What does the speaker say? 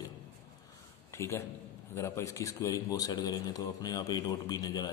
ठीक है। अगर आप इसकी squaring both side करेंगे तो अपने आप ए डॉट बी नजर आ।